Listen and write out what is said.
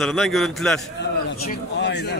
Görüntüler. Aynen.